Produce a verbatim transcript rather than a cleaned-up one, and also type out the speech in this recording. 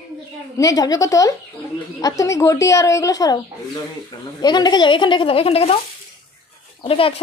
নে ঝপঝপ করে তোল। আর তুমি ঘটি আর ওইগুলো সরাও, এখান রেখে যাও, এখান রেখে দাও, এখান রেখে দাও, ওটাকে একসাথে।